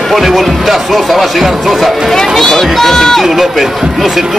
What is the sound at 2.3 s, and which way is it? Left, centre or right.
Speech, centre.